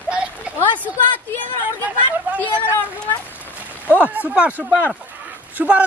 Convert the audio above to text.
ও সুপা, তুই এবার অর্ঘ মার, তুই এবার অর্ঘ মার। ও, super, super, super.